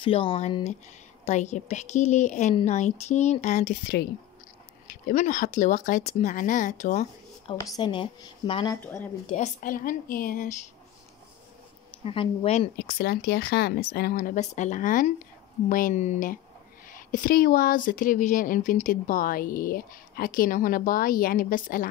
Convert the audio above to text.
Flown. طيب، بحكي لي in 1903، بما انه حط لي وقت معناته أو سنة، معناته أنا بدي أسأل عن إيش؟ عن when. Excellent يا خامس، أنا هنا بسأل عن when. 3 was the television invented by؟ حكينا هنا by يعني بسأل.